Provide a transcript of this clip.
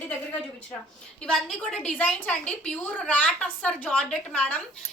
దగ్గరగా చూపించిన ఇవన్నీ కూడా డిజైన్స్ అండి. Pure raw tussar georgette madam.